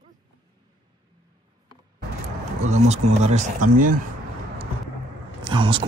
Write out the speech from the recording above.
Podemos acomodar esto también. Vamos.